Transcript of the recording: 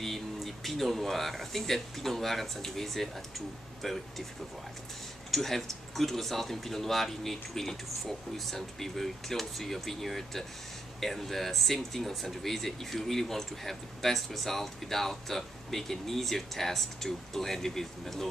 The Pinot Noir. I think that Pinot Noir and Sangiovese are two very difficult varietals. To have good result in Pinot Noir, you need really to focus and to be very close to your vineyard. And same thing on Sangiovese. If you really want to have the best result without making an easier task to blend it with Merlot.